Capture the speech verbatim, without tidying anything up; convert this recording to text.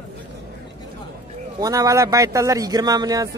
Ona bola baytallar yigirma million.